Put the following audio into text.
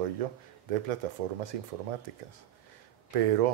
De plataformas informáticas. Pero